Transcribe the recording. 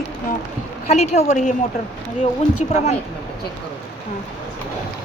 हां, खाली ठेव बरं हे मोटर, म्हणजे उंचीप्रमाणे. एक मिनिट, चेक करू. हां.